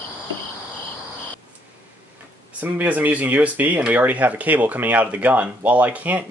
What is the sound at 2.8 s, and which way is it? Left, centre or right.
Speech, right.